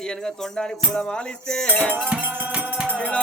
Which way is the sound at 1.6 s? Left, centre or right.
Left.